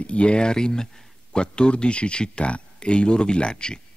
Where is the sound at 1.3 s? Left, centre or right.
Left.